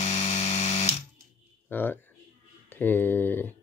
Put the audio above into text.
Đấy. Thì.